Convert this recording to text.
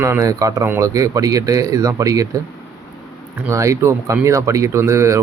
நான் காட்டுறேன் உங்களுக்கு. படிக்கட்டு இதுதான் படிக்கட்டு. ஹைட்டும் கம்மி தான் படிக்கட்டு வந்து.